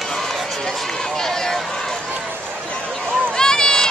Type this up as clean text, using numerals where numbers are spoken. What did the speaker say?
Ready?